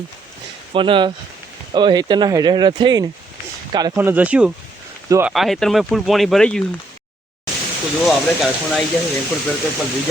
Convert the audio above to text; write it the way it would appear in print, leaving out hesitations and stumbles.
પણ હવે હેતરના હેઠળ હેઠળ થઈને કારખાને જશું તો આ હેતરમાં ફૂલ પાણી ભરાઈ ગયું. તો જો આપણે કારખાના આવી ગયા છે, રેનકોટ પહેરતો પલળી.